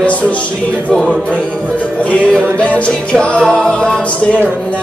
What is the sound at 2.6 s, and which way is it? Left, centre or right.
Music, left.